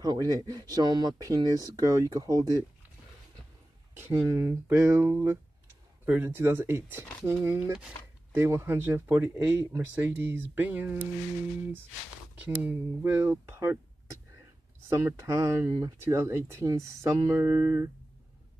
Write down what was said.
Potent it. Showing my penis, girl, you can hold it. King Will, version 2018, day 148, Mercedes Benz, King Will, part summertime, 2018 summer.